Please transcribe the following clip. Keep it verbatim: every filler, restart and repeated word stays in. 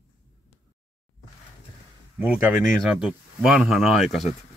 Mulla kävi niin sanotut vanhanaikaiset.